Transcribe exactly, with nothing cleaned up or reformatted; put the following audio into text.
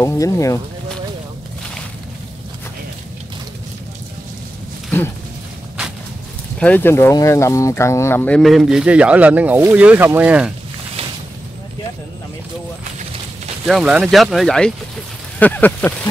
Cũng dính nhiều. Thấy trên ruộng nằm cần nằm im im vậy chứ dở lên nó ngủ ở dưới không nha. Nó chết rồi nó nằm im ru á. Chứ không lẽ nó chết rồi nó dậy.